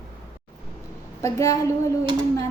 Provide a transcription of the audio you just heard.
Paghahalu-haluin lang natin.